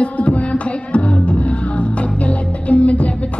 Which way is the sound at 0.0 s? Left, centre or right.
Left.